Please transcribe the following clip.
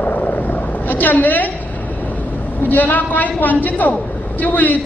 Aca leec, ku jɔl aa kɔc kuɔn cï thou, cï wëi.